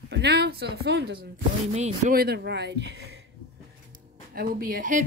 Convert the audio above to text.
But now, so the phone doesn't fall, you may enjoy the ride. I will be ahead.